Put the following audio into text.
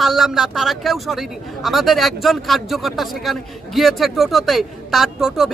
পারলাম না, তারা কেউ সরেনি। আমাদের একজন কার্যকর্তা সেখানে গিয়েছে টোটোতে, তার টোটো।